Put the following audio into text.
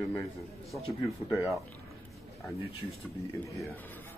Amazing. Such a beautiful day out, and you choose to be in here.